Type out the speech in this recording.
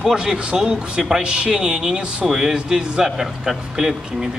Божьих слуг всепрощения не несу, я здесь заперт, как в клетке медведя.